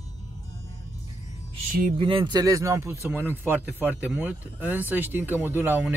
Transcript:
Și bineînțeles nu am putut să mănânc foarte, foarte mult, însă știind că mă duc la un